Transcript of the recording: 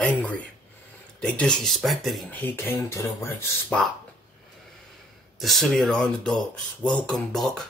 Angry. They disrespected him. He came to the right spot. The city of the underdogs. Welcome, Buck.